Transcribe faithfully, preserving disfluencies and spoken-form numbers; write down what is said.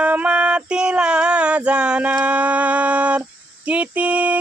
मातीला जाणार. किती.